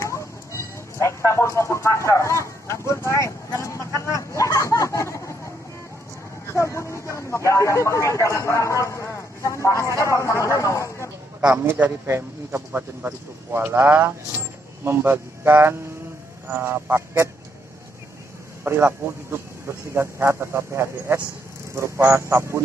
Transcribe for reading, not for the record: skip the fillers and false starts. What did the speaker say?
Baik sabun maupun masker. Sabun, baik, jangan dimakan lah. Sabun ini jangan dimakan. Yang penting jangan merangkul. Pasti dapat satu-satu. Kami dari PMI Kabupaten Barito Kuala membagikan paket perilaku hidup bersih dan sehat atau PHBS berupa sabun.